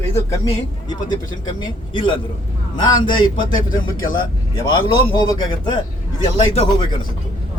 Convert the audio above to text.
ಇದು ಕಮ್ಮಿ, 25% ಕಮ್ಮಿ ಇಲ್ಲ ಅಂದರು. ನಾ ಅಂದೆ 25% ಮುಖ್ಯ ಅಲ್ಲ, ಯಾವಾಗಲೂ ಹೋಗ್ಬೇಕಾಗತ್ತೆ, ಇದೆಲ್ಲ ಇದ್ದ ಹೋಗ್ಬೇಕು ಅನಿಸುತ್ತು.